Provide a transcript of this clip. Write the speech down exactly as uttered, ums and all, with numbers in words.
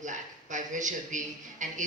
Black by virtue of being an